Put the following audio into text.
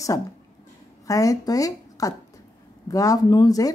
सब, खै तो क़त, गाफ नून ज़ेर।